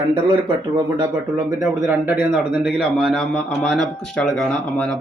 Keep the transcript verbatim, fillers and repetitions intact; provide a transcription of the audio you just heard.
സെൻറ്ററിൽ ഒരു petrol pump ഉണ്ട്. ആ പെട്രോൾ പമ്പിന്റെ അവിടുന്ന് രണ്ടടി നടന്നിട്ടുണ്ടെങ്കിൽ അമാന അമാന ബുക്ക് സ്റ്റാൾ കാണാം. അമാന.